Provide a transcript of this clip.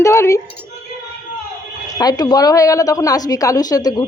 পারবি? আর একটু বড় হয়ে গেলে তখন আসবি কালুর সাথে।